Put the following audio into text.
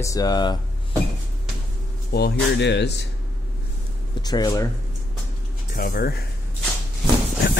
Well, here it is, the trailer cover.